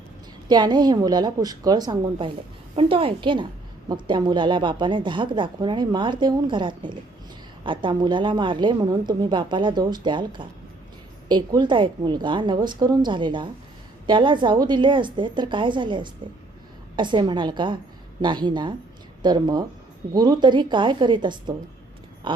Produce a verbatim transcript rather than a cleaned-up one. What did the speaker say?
त्याने हे मुलाला पुष्कळ सांगून पाहिले, पण तो ऐकेना. मग त्या मुलाला बापाने धाक दाखवून आणि मार देऊन घरात नेले. आता मुलाला मारले म्हणून तुम्ही बापाला दोष द्याल का? एकुलता एक मुलगा नवस करून झालेला, त्याला जाऊ दिले असते तर काय झाले असते असे म्हणाल का? नाही ना. तर मग गुरु तरी काय करीत असतो?